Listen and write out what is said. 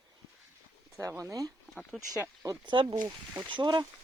Це вони. А тут ще, оце був учора.